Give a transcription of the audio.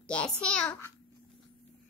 Guess who?